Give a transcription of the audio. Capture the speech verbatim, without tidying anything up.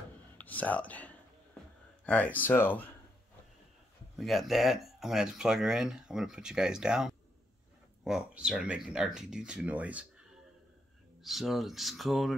Solid. Alright, so we got that. I'm gonna have to plug her in. I'm gonna put you guys down. Well, it started making R two D two noise. So it's cold.